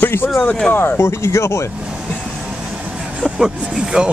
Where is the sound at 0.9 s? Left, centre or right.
Left.